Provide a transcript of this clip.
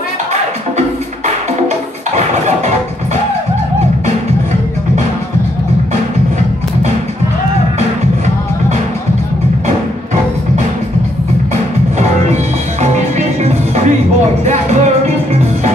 B-boy Dackler.